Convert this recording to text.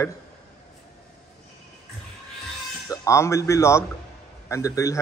The arm will be locked and the drill head.